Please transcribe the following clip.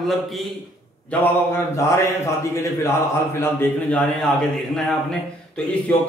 मतलब कि जब आप अगर जा रहे हैं शादी के लिए, फिलहाल देखने जा रहे हैं, आगे देखना है आपने, तो इस योग।